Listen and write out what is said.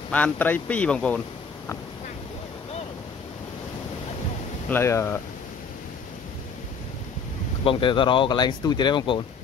បានត្រី2បងប្អូនឥឡូវកំពុងតែរកកន្លែងស្ទូចទៀតទេបងប្អូន។